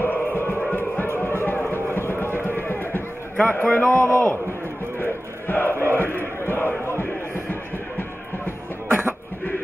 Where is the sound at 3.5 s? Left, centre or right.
Left.